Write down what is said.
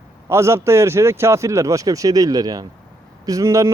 Azapta yarışacak kafirler. Başka bir şey değiller yani. Biz bunların